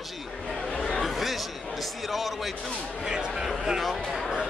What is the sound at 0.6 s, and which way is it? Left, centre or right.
Chatter, centre.